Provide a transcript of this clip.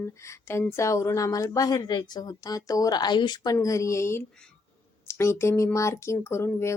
त्यांचं आवरून आम्हाला बाहेर जायचं होतं. तोवर आयुष पण घरी येईल. इथे मी मार्किंग करून.